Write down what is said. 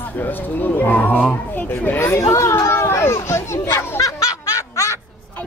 Just a little. Uh-huh.